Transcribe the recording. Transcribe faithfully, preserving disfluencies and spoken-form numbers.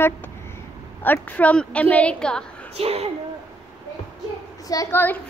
Not, not from America. So I call it.